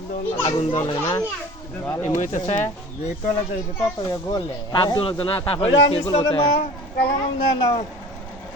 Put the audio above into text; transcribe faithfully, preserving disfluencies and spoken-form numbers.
আগুন দেওয়া লাগে না, এমনি হইতেছে। তাপ দেওয়া লাগতো না, তাপ কি করবো? কালাম না।